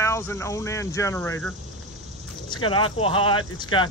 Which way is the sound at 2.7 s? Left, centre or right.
Centre.